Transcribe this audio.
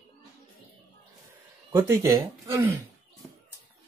গতিকে।